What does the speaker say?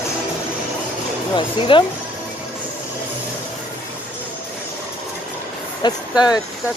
You want to see them? That's